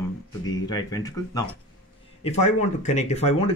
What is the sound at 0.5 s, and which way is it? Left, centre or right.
Speech, centre.